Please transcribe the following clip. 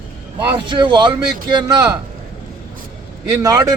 ಮಹರ್ಷಿ ವಾಲ್ಮೀಕಿಯನ್ನ ಈ ನಾಡಿನ.